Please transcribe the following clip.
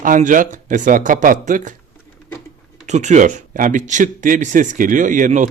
Ancak mesela kapattık, tutuyor. Yani bir çıt diye bir ses geliyor. Yerine.